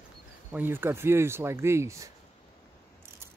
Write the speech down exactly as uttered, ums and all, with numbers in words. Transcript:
When you've got views like these.